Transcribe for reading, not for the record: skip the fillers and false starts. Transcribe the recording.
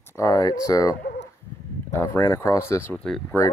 Alright, so I've ran across this with the grater.